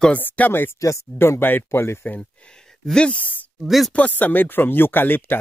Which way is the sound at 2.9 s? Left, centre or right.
Centre.